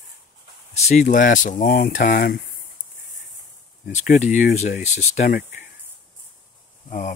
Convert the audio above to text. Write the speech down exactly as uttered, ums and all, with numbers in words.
The seed lasts a long time. It's good to use a systemic uh,